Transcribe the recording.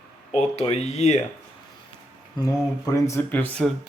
Ото і є. Ну, в принципі, все.